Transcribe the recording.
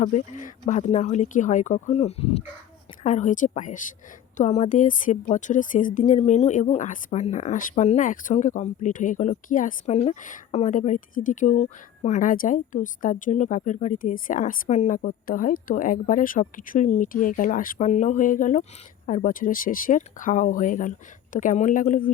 হবে, ভাত না হলে কি হয় কখনো? আর হয়েছে পায়েস। তো আমাদের সে বছরের শেষ দিনের মেনু এবং আশপান্না একসঙ্গে কমপ্লিট হয়ে গেল। কি আশপান্না? আমাদের বাড়িতে যদি কেউ মারা যায় তো তার জন্য বাপের বাড়িতে এসে আশপান্না করতে হয়। তো একবারে সব কিছুই মিটিয়ে গেল, আশপান্নাও হয়ে গেল আর বছরের শেষের খাওয়াও হয়ে গেল। তো কেমন লাগলো?